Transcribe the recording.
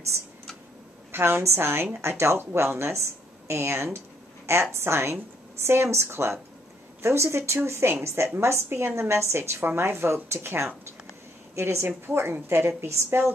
Pound sign adult wellness and @Sam's Club. Those are the two things that must be in the message for my vote to count. It is important that it be spelled.